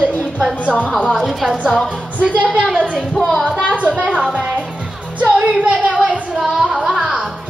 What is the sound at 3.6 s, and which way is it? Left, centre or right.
Speech, right.